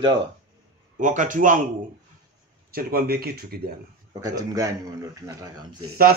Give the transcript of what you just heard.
Hujaoa? Wakati wangu, acha nikwambie kitu kijana. Wakati mgani huo ndo tunataka mzee? Sasa.